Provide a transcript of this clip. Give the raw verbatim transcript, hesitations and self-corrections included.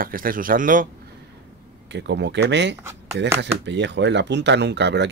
Que estáis usando, que como queme, te dejas el pellejo, ¿eh? La punta nunca, pero aquí.